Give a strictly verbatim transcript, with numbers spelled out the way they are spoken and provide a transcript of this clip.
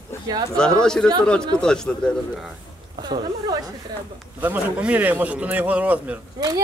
Я За гроші не сорочку точно треба робити. Нам гроші треба. Давай, може, поміряємо, може, то не його розмір. Ні, ні.